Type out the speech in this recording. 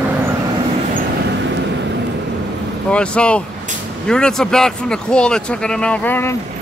All right, so units are back from the call they took it in Mount Vernon.